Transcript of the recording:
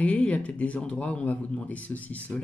Il y a peut-être des endroits où on va vous demander ceci, cela.